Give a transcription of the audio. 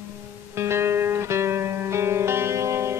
(no speech)